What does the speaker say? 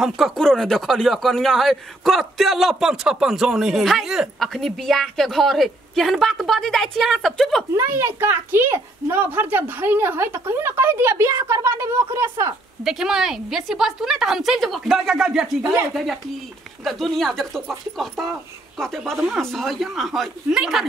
हम ककरो ने देखलियै कनिया है कते लपन छपन जाने है। अखनी बियाह के घर है, केहन बात बजी जाइ छी अहाँ सब? चुप। नहीं है काकी, नभर जब धैने है त कहियो ना कहि दिया बियाह करवा देबे ओकरे से। देखी माय बेसी बजतू ना त हम चलि जेबो। गाय गाय बेटी, गाय गाय बेटी, दुनिया देखतो कथी कहता, कहते बदमाश है या ना है। नहीं।